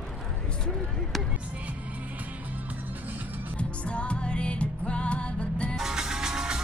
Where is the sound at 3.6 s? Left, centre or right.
Left.